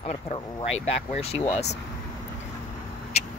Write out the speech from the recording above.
I'm going to put her right back where she was.